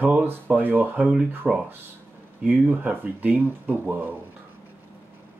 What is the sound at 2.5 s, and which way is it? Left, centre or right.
Speech, right.